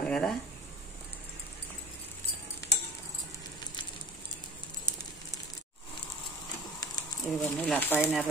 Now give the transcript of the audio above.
కదా. ఇదిగోండి ఇలా పైన.